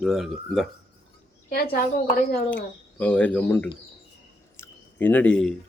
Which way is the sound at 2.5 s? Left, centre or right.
Centre.